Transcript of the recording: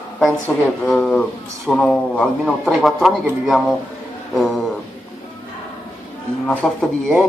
Penso che sono almeno 3-4 anni che viviamo in una sorta di